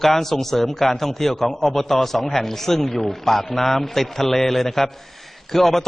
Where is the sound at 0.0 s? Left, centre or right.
Centre.